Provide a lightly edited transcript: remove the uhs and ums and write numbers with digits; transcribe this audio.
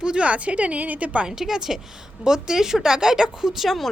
পুজো আছে, এটা নিয়ে নিতে পারেন, ঠিক আছে? 3200 টাকা, এটা খুচরা মূল্য।